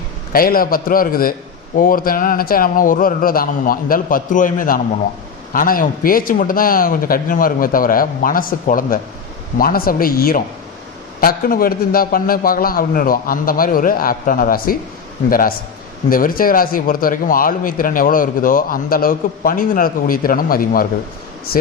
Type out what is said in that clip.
கையில் 10 ரூபா இருக்குது. ஒவ்வொருத்தன் என்ன நினச்சா என்ன பண்ணுவான், 1 ரூபா 2 ரூபா தானம் பண்ணுவான். இந்த ஆள் 10 ரூபாயுமே தானம் பண்ணுவான். ஆனால் இவன் பேச்சு மட்டும்தான் கொஞ்சம் கடினமாக இருக்குமே தவிர மனசு குழந்தை, மனசு அப்படியே ஈரம். டக்குன்னு போய் எடுத்து இந்தா பண்ண பார்க்கலாம் அப்படின்னு விடுவான். அந்த மாதிரி ஒரு ஆப்டான ராசி இந்த ராசி. இந்த விருச்சிக ராசியை பொறுத்த வரைக்கும் ஆளுமை திறன் எவ்வளோ இருக்குதோ அந்த அளவுக்கு பணிந்து நடக்கக்கூடிய திறனும் அதிகமாக இருக்குது.